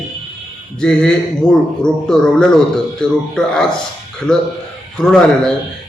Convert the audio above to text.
जे हे मूळ रोपटं रोवलेलं होतं ते रोपटं आज फुलून आलेलं आहे.